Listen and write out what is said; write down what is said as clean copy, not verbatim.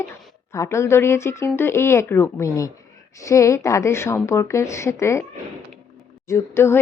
ফাটল ধরিয়েছে কিন্তু এই এক রুক্মিণী। সে তাদের সম্পর্কের সাথে যুক্ত হয়ে।